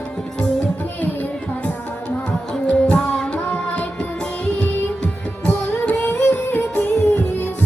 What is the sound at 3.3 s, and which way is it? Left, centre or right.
Music, left.